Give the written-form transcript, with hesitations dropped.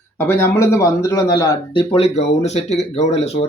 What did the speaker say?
അപ്പോൾ നമ്മളിന്ന് വന്നിട്ടുള്ള നല്ല അടിപൊളി ഗൗൺ സെറ്റ്, ഗൗണല്ല, സോറി.